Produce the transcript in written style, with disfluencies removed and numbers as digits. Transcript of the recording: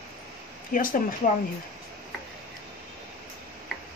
هي أصلا مخلوعه من هنا.